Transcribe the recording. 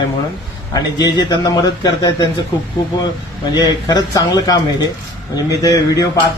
म्हणून. आणि जे जे त्यांना मदत करतायत त्यांचं खूप खूप म्हणजे खरंच चांगलं काम आहे हे. म्हणजे मी ते व्हिडिओ पाहत.